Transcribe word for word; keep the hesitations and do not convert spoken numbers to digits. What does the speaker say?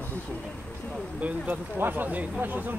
To jest czas słowa, nie?